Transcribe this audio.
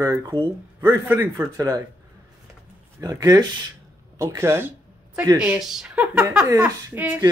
Very cool. Very fitting for today. Got Gish. Okay. It's like Gish. Ish. Yeah, ish. It's Ish.